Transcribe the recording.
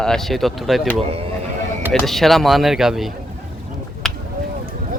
সেই তথ্যটাই দিব। এই যে সেরা মানের গাভী।